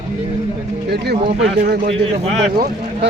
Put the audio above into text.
કેટલી મોફત જણાય.